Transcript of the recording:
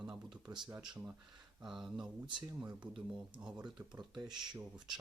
Вона буде присвячена науці. Ми будемо говорити про те, що вивчає.